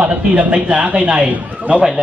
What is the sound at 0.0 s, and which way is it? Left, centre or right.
A man's voice, right.